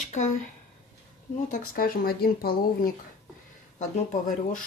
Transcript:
Ну, так скажем, один половник, одну поварешку.